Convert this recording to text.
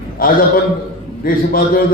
आज आपण देशपातळीवर.